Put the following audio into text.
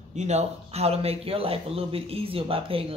You know, how to make your life a little bit easier by paying